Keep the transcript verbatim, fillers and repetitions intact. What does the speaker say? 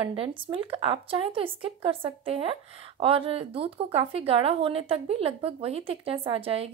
Condense milk, आप चाहें तो स्किप कर सकते हैं। और दूध को काफ़ी गाढ़ा होने तक भी लगभग वही थिकनेस आ जाएगी।